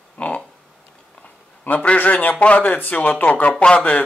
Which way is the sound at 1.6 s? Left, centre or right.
Left.